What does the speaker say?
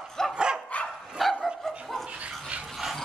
(no speech)